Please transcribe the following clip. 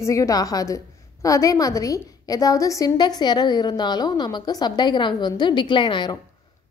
Execute ஆகாது. So அதே மாதிரி ஏதாவது சின்டெக்ஸ் எரர் இருந்தாலும் நமக்கு சப்டயக்ராம்ஸ் வந்து டிக்ளைன் ஆயிரும்.